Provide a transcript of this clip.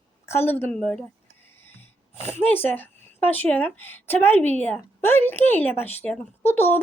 Kalırdım böyle. Neyse, başlıyorum. Temel bilgiler. Bölge ile başlayalım. Bu doğru.